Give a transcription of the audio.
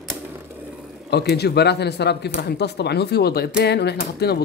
Okay نشوف براثن السراب كيف راح يمتص. طبعا هو في وضعتين ونحن حاطينه.